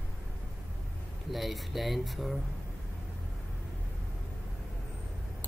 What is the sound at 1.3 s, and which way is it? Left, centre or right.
Speech, centre.